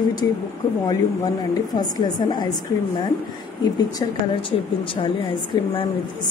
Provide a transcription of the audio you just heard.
Activity book volume 1 అండి. First lesson ice cream man. ఈ picture colour చేయించాలి. Ice cream man with.